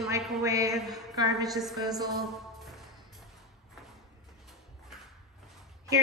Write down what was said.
Microwave, garbage disposal. Here